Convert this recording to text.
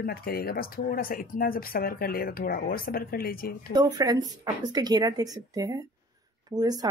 मत करिएगा, बस थोड़ा सा इतना जब सब्र कर लिया तो थोड़ा और सब्र कर लीजिए। तो फ्रेंड्स, आप इसका घेरा देख सकते हैं, पूरे।